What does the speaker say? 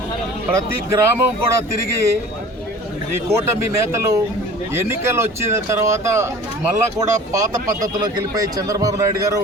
ప్రతి గ్రామం కూడా తిరిగి ఈ కూటమి నేతలు ఎన్నికలు వచ్చిన తర్వాత మళ్ళా కూడా పాత పద్ధతిలోకి వెళ్ళిపోయి చంద్రబాబు నాయుడు గారు.